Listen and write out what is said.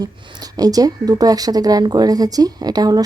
এই যে দুটো একসাথে গ্রাইন্ড করে রেখেছি, এটা হলো।